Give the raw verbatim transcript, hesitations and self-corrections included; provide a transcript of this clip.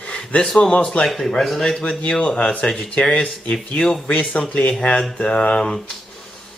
This will most likely resonate with you, uh, Sagittarius. If you've recently had um,